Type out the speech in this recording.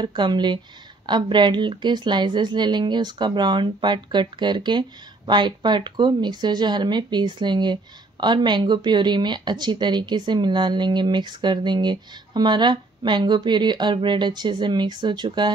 कम ले। अब ब्रेड के स्लाइसेस ले लेंगे, उसका brown part cut करके वाइट पार्ट को मिक्सर जार में पीस लेंगे और मैंगो प्यूरी में अच्छी तरीके से मिला लेंगे, मिक्स कर देंगे। हमारा मैंगो प्यूरी और ब्रेड अच्छे से मिक्स हो चुका है।